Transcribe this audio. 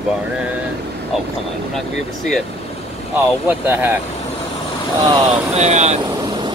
Barney. Oh, come on. I'm not gonna be able to see it. Oh, what the heck? Oh, man.